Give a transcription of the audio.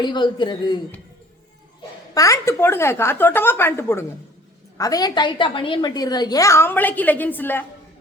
வழிவகுக்கிறது. பேண்ட் போடுங்க, காத்தோட்டமா பேண்ட் போடுங்க. அதை ஏன் டைட்டா பனியன் மெட்டீரியல்? ஏன் ஆம்பளைக்கு லெகின்ஸ் இல்ல?